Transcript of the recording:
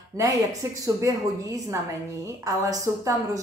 Ne, jak se k sobě hodí znamení, ale jsou tam